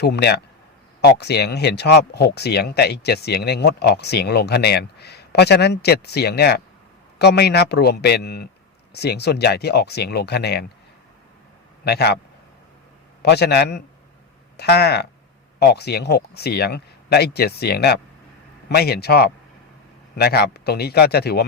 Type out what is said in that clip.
ชุมเนี่ยออกเสียงเห็นชอบ 6 เสียง แต่อีก 7 เสียงเนี่ยงดออกเสียงลงคะแนน เพราะฉะนั้น 7 เสียงเนี่ย ก็ไม่นับรวมเป็นเสียงส่วนใหญ่ที่ออกเสียงลงคะแนน นะครับ เพราะฉะนั้น ถ้า ออกเสียง 6 เสียงและอีก 7 เสียงเนี่ย ไม่เห็นชอบ นะครับ ตรงนี้ก็จะถือว่า